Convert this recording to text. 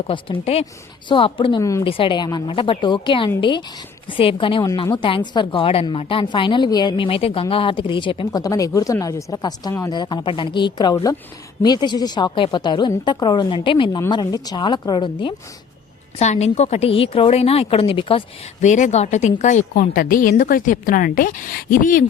వస్తుంటే సో అప్పుడు మేము డిసైడ్ అయ్యామన్నమాట. బట్ ఓకే అండి, సేఫ్గానే ఉన్నాము, thanks for God అనమాట. అండ్ ఫైనల్ మేమైతే గంగాహారతికి రీచ్ అయిపోయాము. కొంతమంది ఎగురుతున్నారు చూసారా, కష్టంగా ఉంది కదా కనపడడానికి ఈ క్రౌడ్లో. మీరైతే చూసి షాక్ అయిపోతారు, ఎంత క్రౌడ్ ఉందంటే మీరు నమ్మరండి, చాలా క్రౌడ్ ఉంది. సో అండ్ ఇంకొకటి, ఈ క్రౌడ్ అయినా ఇక్కడ ఉంది because వేరే ఘాట్ అయితే ఇంకా ఎక్కువ ఉంటుంది. ఎందుకైతే చెప్తున్నానంటే ఇది.